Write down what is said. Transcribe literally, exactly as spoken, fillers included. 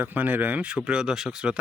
রহমান রহিম। সুপ্রিয় দর্শক শ্রোতা।